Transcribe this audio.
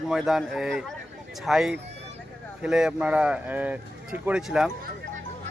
ময়দান এই ছাই ফেলে আপনারা ঠিক করেছিলাম।